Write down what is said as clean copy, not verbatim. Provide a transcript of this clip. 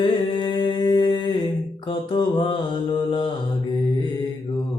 কত ভালো লাগে গো।